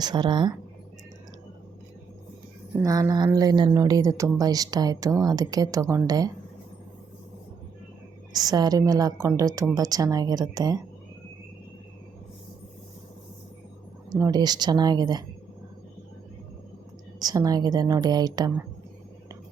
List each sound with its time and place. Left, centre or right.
0.0 s speech: centre
2.7 s speech: centre
8.3 s speech: centre
14.1 s speech: centre
17.2 s speech: centre